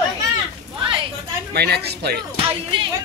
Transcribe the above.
My next plate.